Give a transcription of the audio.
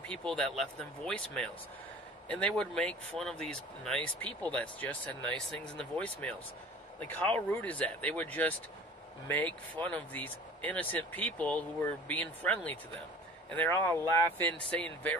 People that left them voicemails. And they would make fun of these nice people that just said nice things in the voicemails. Like, how rude is that? They would just make fun of these innocent people who were being friendly to them. And they're all laughing, saying very